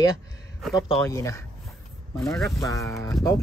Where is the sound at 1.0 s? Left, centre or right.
Centre.